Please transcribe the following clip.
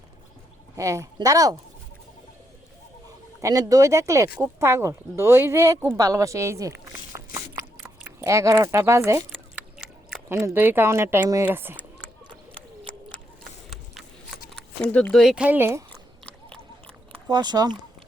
হ্যাঁ দাঁড়াও, তাই দই দেখলে খুব পাগল, দই রে খুব ভালোবাসে। এই যে 11টা বাজে, মানে দই খাওয়ানোর টাইম হয়ে গেছে। কিন্তু দই খাইলে পশম।